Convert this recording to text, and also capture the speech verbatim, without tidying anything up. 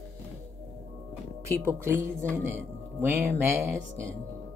People pleasing and wearing masks and